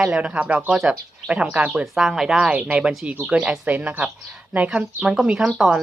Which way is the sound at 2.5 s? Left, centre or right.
Centre.